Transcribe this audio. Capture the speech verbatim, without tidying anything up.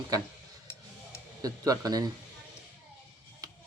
กัน จวดๆก่อนเลยนี่